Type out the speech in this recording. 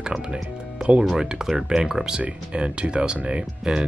Company. Polaroid declared bankruptcy in 2008. In